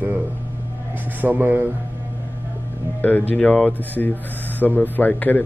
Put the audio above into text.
The summer junior ROTC summer flight cadet.